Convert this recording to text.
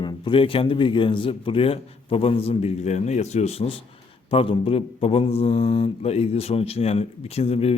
Buraya kendi bilgilerinizi, buraya babanızın bilgilerini yazıyorsunuz. Pardon, buraya babanızla ilgili sorun için, yani ikinizin bir